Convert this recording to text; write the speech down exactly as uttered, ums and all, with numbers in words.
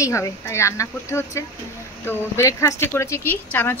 হবে, তাই রান্না করতে হচ্ছে। তো ব্রেকফাস্টে করেছি কি, চানাচুর।